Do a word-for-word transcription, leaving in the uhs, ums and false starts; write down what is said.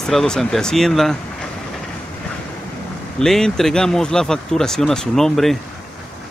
Registrados ante Hacienda. Le entregamos la facturación a su nombre.